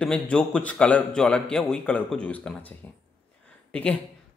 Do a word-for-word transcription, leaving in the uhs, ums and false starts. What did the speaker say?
में जो कुछ कलर जो अलर्ट किया वही कलर को यूज़ करना चाहिए, ठीक है।